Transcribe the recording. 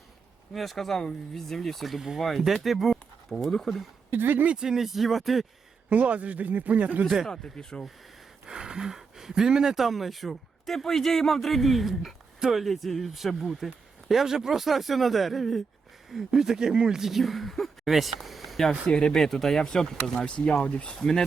Ну я ж казав, від землі все добувають. Де ти був? По воду ходив. Під ведмідь не з'їв, а ти лазиш десь непонятно де. Ти срати пішов. Він мене там знайшов. Ти, по ідеї, мав 3 дні в туалеті ще бути. Я вже просрався на дереві. Від таких мультиків. Весь. Я всі гриби тут, а я все тут знаю, всі ягоди, мене.